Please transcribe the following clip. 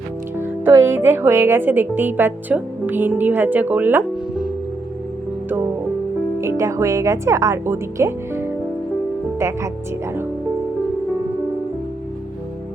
তো এই যে হয়ে গেছে, দেখতেই পাচ্ছ ভেন্ডি ভাজা করলাম। তো এটা হয়ে গেছে। আর ওদিকে দেখাচ্ছি, দাঁড়াও।